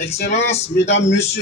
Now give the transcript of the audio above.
Excellences, Mesdames, Messieurs.